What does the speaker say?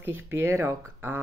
Pierok a